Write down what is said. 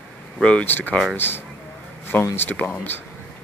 Roads to cars, phones to bombs.